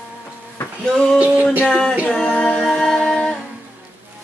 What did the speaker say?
No, nada.